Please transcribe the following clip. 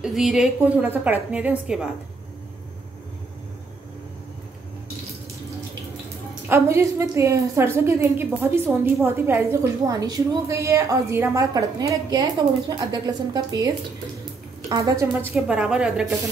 ज़ीरे को थोड़ा सा कड़कने दें। उसके बाद अब मुझे इसमें सरसों के तेल की बहुत ही सोंधी, बहुत ही प्यारी सी खुशबू आनी शुरू हो गई है और ज़ीरा हमारा कड़कने लग गया है। तो हम इसमें अदरक लहसुन का पेस्ट, आधा चम्मच के बराबर अदरक लहसुन।